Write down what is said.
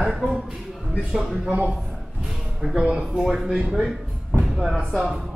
Ankle. This foot can come off and go on the floor if need be. But I start.